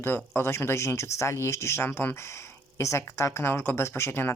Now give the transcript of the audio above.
Od 8 do 10 cali. Jeśli szampon jest jak talk, nałóż go bezpośrednio na